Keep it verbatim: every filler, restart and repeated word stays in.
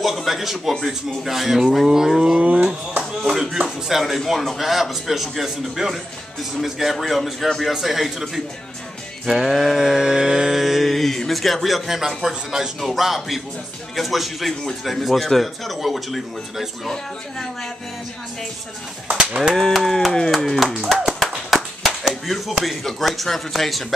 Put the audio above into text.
Welcome back. It's your boy Big Smooth down here at Frank Myers Automatic on this beautiful Saturday morning. Okay, I have a special guest in the building. This is Miss Gabrielle. Miss Gabrielle, say hey to the people. Hey. Miss Gabrielle came down to purchase a nice new ride, people. And guess what she's leaving with today? Miss Gabrielle, What's that? Tell the world what you're leaving with today, sweetheart. two thousand eleven Hyundai Sonata. Hey. A beautiful vehicle, great transportation.